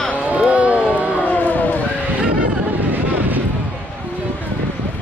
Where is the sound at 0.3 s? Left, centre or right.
Right.